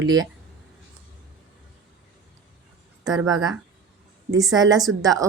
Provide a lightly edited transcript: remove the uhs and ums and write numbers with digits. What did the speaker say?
आहे. तर बघा, दिसायलासुद्धा.